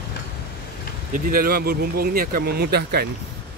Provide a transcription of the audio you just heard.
Jadi laluan berbumbung ni akan memudahkan.